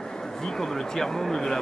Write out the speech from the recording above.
Dit comme le tiers-monde de la